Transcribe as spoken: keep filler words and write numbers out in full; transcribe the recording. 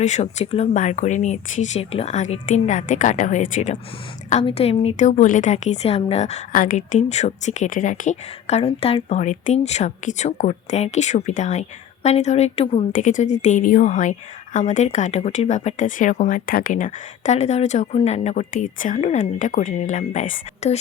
সবজিগুলো বার করে নিয়েছি যেগুলো আগের দিন রাতে কাটা হয়েছিল। আমি তো এমনিতেও বলে থাকি যে আমরা আগের দিন সবজি কেটে রাখি, কারণ তার পরের দিন সব কিছু করতে আর কি সুবিধা হয়। মানে ধরো একটু ঘুম থেকে যদি দেরিও হয়, আমাদের কাটাকুটির ব্যাপারটা সেরকম আর থাকে না। তাহলে ধরো যখন রান্না করতে ইচ্ছা হলো রান্নাটা করে নিলাম, ব্যাস। তো।